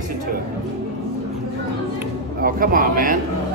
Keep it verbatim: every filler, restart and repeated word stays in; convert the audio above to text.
Listen to it. Oh, come on, man.